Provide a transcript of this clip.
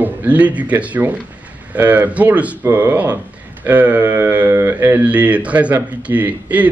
L'éducation, pour le sport. Elle est très impliquée et